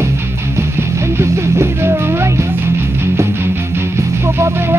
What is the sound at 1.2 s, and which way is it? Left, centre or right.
Music, right.